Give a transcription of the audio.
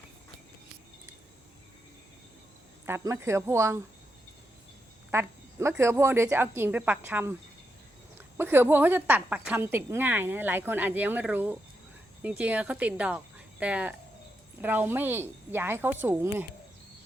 ตัดมะเขือพวง ตัดมะเขือพวงเดี๋ยวจะเอากิ่งไปปักชำ มะเขือพวงเขาจะตัดปักชำติดง่ายนะหลายคนอาจจะยังไม่รู้ จริงๆเขาติดดอก แต่ เราไม่อยากให้เขาสูงไง